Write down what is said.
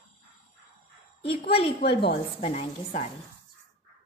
Equal equal balls बनाएंगे सारे।